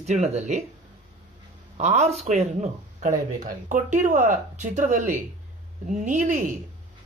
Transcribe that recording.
ವಿಸ್ತೀರ್ಣದಲ್ಲಿ R square ಅನ್ನು ಕಳೆಯಬೇಕಾಗಿದೆ. ಕೊಟ್ಟಿರುವ ಚಿತ್ರದಲ್ಲಿ ನೀಲಿ.